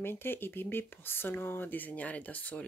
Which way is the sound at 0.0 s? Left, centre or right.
Left.